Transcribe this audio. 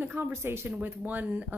A conversation with one